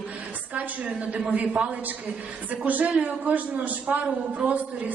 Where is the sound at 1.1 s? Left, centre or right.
Right.